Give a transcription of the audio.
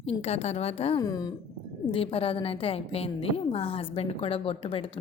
ఇంకా తర్వాత దీపారాధన అయితే అయిపోయింది. మా హస్బెండ్ కూడా బొట్టు పెడుతున్నారు.